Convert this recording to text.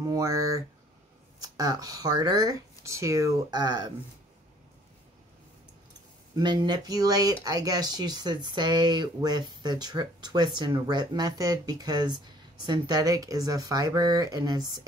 More harder to manipulate, I guess you should say, with the twist and rip method, because synthetic is a fiber and it's